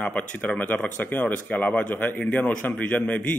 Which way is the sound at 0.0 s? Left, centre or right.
Centre.